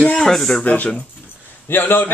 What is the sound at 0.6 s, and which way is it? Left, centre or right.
Speech, left.